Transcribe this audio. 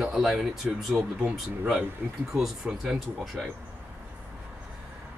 Not allowing it to absorb the bumps in the road, and can cause the front end to wash out.